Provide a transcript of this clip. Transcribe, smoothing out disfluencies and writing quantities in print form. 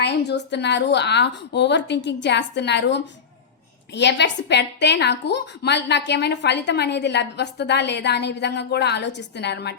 Time చూస్తున్నారు, over thinking చేస్తున్నారు. Efforts పెడితే నాకు మళ్ళీ నాకేమైనా ఫలితం అనేది వస్తుందా లేదా అనే విధంగా కూడా ఆలోచిస్తున్నారు అనమాట.